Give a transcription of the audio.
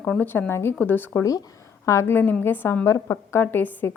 ಹಾಕ್ಕೊಂಡು ಚೆನ್ನಾಗಿ ಕುದಿಸ್ಕೊಳ್ಳಿ. ಆಗಲೇ ನಿಮಗೆ ಸಾಂಬಾರು ಪಕ್ಕಾ ಟೇಸ್ಟ್.